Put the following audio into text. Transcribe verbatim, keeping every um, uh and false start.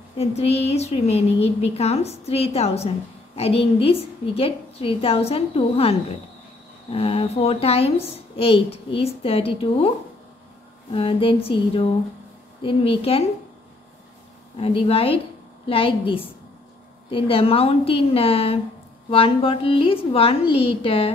Then three is remaining. It becomes three thousand. Adding this, we get three thousand two hundred. Uh, four times eight is thirty-two. Uh, then zero. Then we can uh, divide like this. Then the amount in uh, one bottle is one liter.